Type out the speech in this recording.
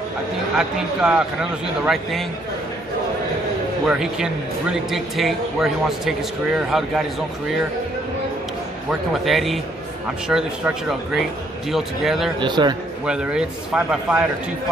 I think Canelo's doing the right thing, where he can really dictate where he wants to take his career, how to guide his own career. Working with Eddie, I'm sure they've structured a great deal together. Yes, sir. Whether it's 5 by 5 or 2